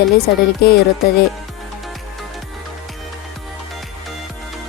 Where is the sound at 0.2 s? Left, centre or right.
Left.